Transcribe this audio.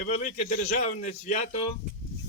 Велике державне свято.